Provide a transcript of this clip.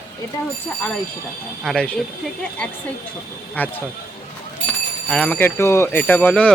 এটা হচ্ছে 250 টাকা। 250। এর থেকে এক সাইজ ছোট। আচ্ছা, আর আমাকে একটু এটা বলো।